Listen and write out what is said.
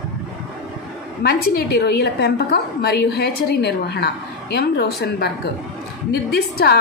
మంచినీటి రొయ్యల పెంపకం మరియు హేచరీ నిర్వహణ ఎం రోసెన్బర్గ్. నిర్దిష్ట